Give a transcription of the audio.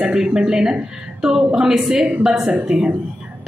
Treatment लेना है, तो हम इससे बच सकते हैं।